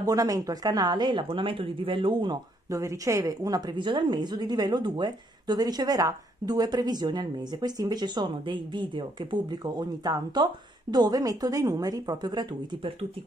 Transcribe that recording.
Abbonamento al canale, l'abbonamento di livello 1 dove riceve una previsione al mese, o di livello 2 dove riceverà due previsioni al mese. Questi invece sono dei video che pubblico ogni tanto dove metto dei numeri proprio gratuiti per tutti.